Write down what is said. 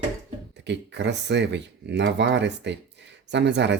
Такий красивий, наваристий. Саме зараз.